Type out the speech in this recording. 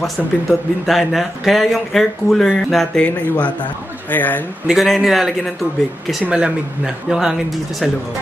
Bukas ng pinto at bintana. Kaya yung air cooler natin na Iwata, ayan, hindi ko na yung nilalagyan ng tubig kasi malamig na yung hangin dito sa loob.